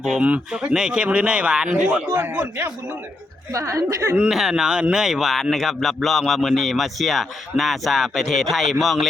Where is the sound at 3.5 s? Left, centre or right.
Right.